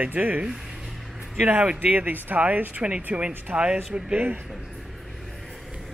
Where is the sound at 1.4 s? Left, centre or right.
Right.